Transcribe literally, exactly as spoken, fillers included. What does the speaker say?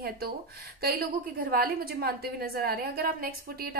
है तो कई लोगों के घर वाले मुझे मानते हुए नजर आ रहे हैं। अगर आप next forty eight.